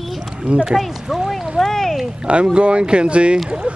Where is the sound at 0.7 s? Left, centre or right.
Centre.